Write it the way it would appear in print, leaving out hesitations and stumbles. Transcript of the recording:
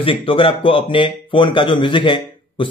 Music. तो अगर आपको अपने फोन का जो म्यूजिक है।